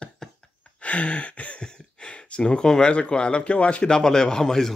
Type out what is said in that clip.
Se não conversa com ela, porque eu acho que dá pra levar mais um.